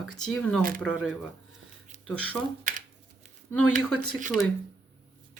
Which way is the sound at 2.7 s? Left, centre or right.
Right.